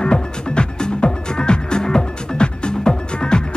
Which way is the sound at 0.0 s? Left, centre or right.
Left.